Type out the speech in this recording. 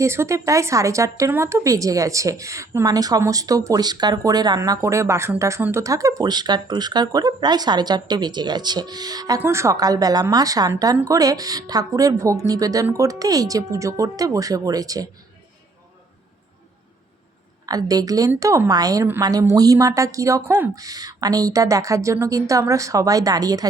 শেষ হতে প্রায় 4:30-এর মতো বেজে গেছে। মানে সমস্ত পরিষ্কার করে রান্না করে বাসন টাসন তো থাকে, পরিষ্কার টরিষ্কার করে প্রায় 4:30 বেজে গেছে। এখন সকালবেলা মা স্নান টান করে ঠাকুরের ভোগ নিবেদন করতে এই যে পুজো করতে বসে পড়েছে। আর দেখলেন তো মায়ের মানে মহিমাটা কীরকম, মানে এইটা দেখার জন্য কিন্তু আমরা সবাই দাঁড়িয়ে থাকি।